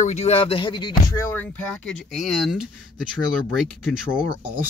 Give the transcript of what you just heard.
We do have the heavy-duty trailering package and the trailer brake controller also.